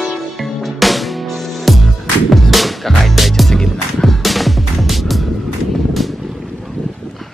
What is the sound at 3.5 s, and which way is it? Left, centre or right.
Music, left.